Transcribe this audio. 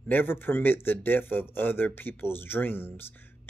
Never permit the death of other people's dreams.